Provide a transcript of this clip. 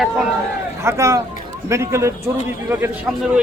এখন ঢাকা মেডিকেলের জরুরি বিভাগের সামনে।